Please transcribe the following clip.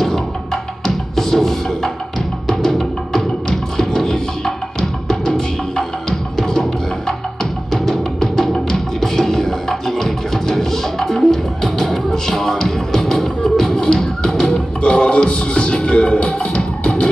Camp, sauf Primo Levi, puis mon grand-père, et puis Imre Kertész, Jean Améry. On peut avoir d'autres soucis que